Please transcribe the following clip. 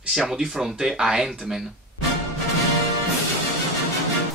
Siamo di fronte a Ant-Man.